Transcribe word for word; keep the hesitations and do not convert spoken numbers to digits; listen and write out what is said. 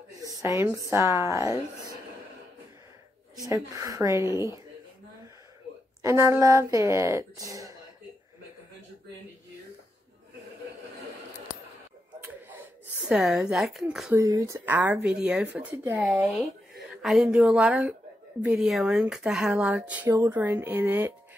Same size. So pretty. And I love it. So that concludes our video for today. I didn't do a lot of videoing because I had a lot of children in it.